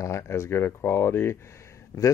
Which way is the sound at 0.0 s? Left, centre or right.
Left.